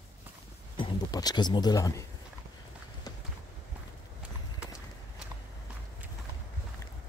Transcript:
Albo paczkę z modelami.